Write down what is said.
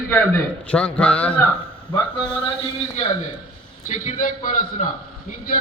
Geldi. Çankaya. Baklavana, baklavana ceviz geldi. Çekirdek parasına, ince.